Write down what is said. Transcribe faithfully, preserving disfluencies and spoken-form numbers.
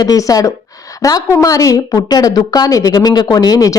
తీశాడు. రాకుమారి పుట్టెడు దుఃఖాన్ని దిగమింగుకొని నిజ.